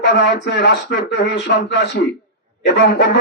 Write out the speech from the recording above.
কথা হচ্ছে রাষ্ট্রদ্রোহী, সন্ত্রাসী এবং।